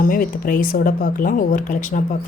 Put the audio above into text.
With ப்ரைஸோடு பார்க்கலாம். ஒவ்வொரு கலெக்ஷனாக பார்க்கலாம்.